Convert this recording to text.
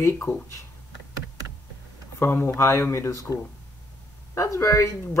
Coach from Ohio Middle School. That's very